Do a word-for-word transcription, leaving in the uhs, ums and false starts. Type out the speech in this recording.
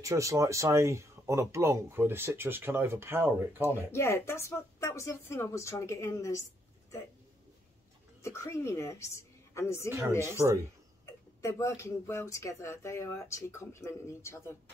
Citrus, like say on a Blanc, where the citrus can overpower it, can't it? Yeah, that's what that was the other thing I was trying to get in. Is that the creaminess and the zinginess carries through. They're working well together. They are actually complementing each other.